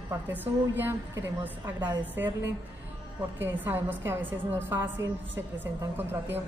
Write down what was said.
Parte suya, queremos agradecerle porque sabemos que a veces no es fácil, se presentan contratiempos.